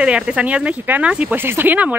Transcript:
De artesanías mexicanas y pues estoy enamorada.